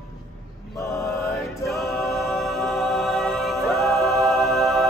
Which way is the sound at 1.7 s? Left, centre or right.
Centre.